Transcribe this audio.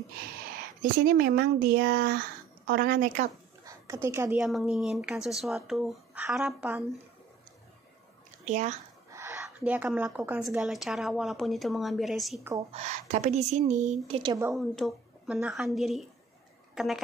Di sini memang dia orangnya nekat ketika dia menginginkan sesuatu harapan, ya, dia akan melakukan segala cara walaupun itu mengambil resiko. Tapi di sini dia coba untuk menahan diri. Kenekatan.